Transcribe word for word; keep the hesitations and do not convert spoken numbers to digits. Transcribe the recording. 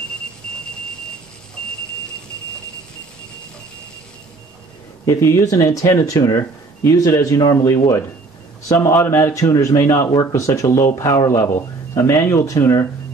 If you use an antenna tuner, use it as you normally would. Some automatic tuners may not work with such a low power level. A manual tuner